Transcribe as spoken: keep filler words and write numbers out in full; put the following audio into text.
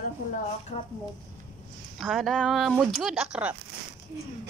Akrab mo. Hada mujud akrab.